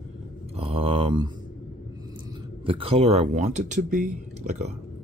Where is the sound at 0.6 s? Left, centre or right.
Centre.